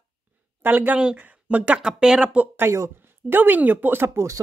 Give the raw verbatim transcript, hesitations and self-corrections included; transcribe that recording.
Talagang magkakapera po kayo. Gawin nyo po sa puso.